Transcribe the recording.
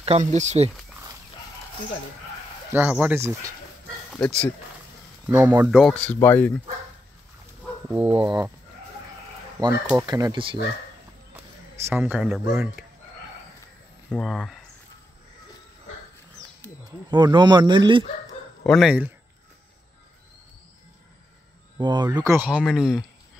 Come this way. Yeah, what is it? Let's see. No more dogs is buying. Wow. One coconut is here. Some kind of burnt. Wow. Oh, no more Nelly or nail. Wow, look at how many.